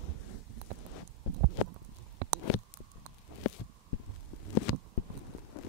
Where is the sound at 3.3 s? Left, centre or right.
Left.